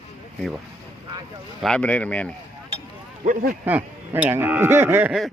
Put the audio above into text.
นี่บ่ หลายไปเลยนะแม่นี่ ฮะไม่หยังอะ